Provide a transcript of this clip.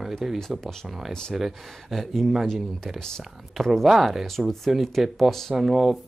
Avete visto, possono essere immagini interessanti. Trovare soluzioni che possano